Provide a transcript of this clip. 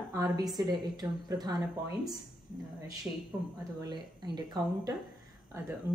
RBCയുടെ ഏറ്റവും പ്രധാന പോയിന്റ്സ്, ഷേപ്പും അതുപോലെ അതിന്റെ കൗണ്ട്, അത്.